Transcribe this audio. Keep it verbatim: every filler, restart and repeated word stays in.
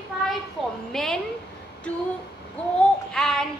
For men to go and